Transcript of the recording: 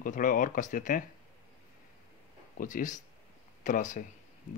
को थोड़ा और कस देते हैं कुछ इस तरह से।